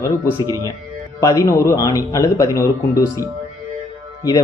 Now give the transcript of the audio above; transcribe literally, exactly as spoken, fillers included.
பூசிக்கிறீங்க. பதினோரு ஆணி அல்லது பதினோரு குண்டூசி. இதை.